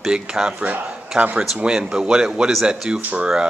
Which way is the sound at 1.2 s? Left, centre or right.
Right.